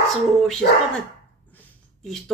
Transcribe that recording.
So she's got these.